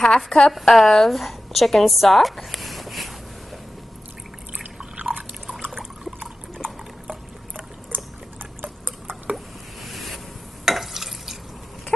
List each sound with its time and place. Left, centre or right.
0.0 s a woman's voice: centre
4.9 s a sound: right
9.8 s boat: centre
10.6 s stir: centre